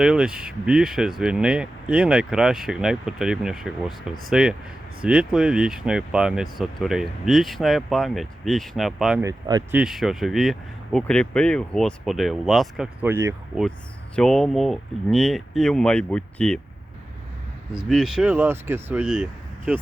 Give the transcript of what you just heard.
Більше звільни і найкращих, найпотрібніших воскреси, світлою вічною пам'ять сотвори. Вічна пам'ять, вічна пам'ять, а ті, що живі, укріпи їх, Господи, в ласках Твоїх у цьому дні і в майбутті. Збільши ласки свої.